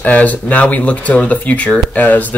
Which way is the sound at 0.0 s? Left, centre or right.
Left.